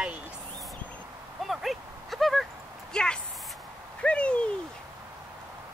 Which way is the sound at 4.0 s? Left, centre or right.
Centre.